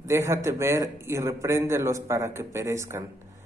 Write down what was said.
Déjate ver y repréndelos para que perezcan.